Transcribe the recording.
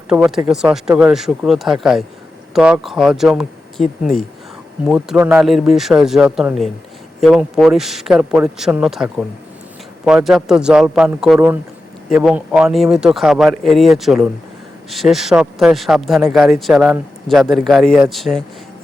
October থেকে ষষ্ঠ ঘরে শুক্র থাকায় ত্বক, হজম, কিডনি, মূত্রনালীর বিষয়ে যত্ন নিন এবং পরিষ্কার পরিচ্ছন্ন থাকুন। পর্যাপ্ত জল পান করুন এবং অনিয়মিত খাবার এড়িয়ে চলুন। শেষ সপ্তাহে সাবধানে গাড়ি চালান যাদের গাড়ি আছে।